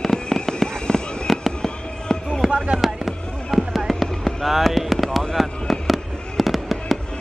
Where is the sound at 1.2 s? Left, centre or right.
Centre.